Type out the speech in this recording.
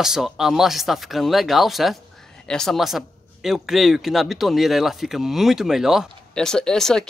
Olha só, a massa está ficando legal, certo? Essa massa, eu creio que na bitoneira ela fica muito melhor. Essa aqui.